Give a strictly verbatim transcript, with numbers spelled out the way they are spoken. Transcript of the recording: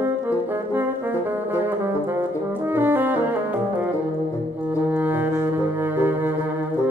(no speech)